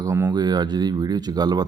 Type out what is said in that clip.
ہووو گے۔ اج دی ویڈیو چ گل بات۔